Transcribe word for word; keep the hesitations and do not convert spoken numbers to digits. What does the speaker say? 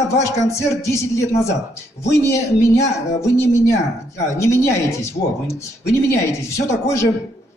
Ваш концерт десять лет назад. Вы не меня, вы не меня, а, не меняетесь, во, вы, вы не меняетесь. Все такой же.